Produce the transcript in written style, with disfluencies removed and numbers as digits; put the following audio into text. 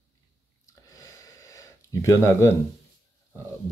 유변학은